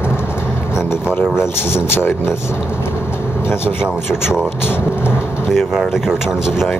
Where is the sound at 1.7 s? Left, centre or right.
Left.